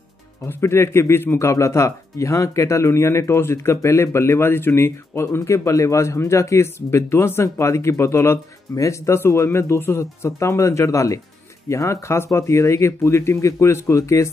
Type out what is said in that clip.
हॉस्पिटलेट के बीच मुकाबला था। यहां कैटालोनिया ने टॉस जीतकर पहले बल्लेबाजी चुनी और उनके बल्लेबाज हमजा की इस विध्वंसक पारी की बदौलत मैच 10 ओवर में 257 रन जड़ डाले। यहाँ खास बात यह रही कि पूरी टीम के कुल स्कोर के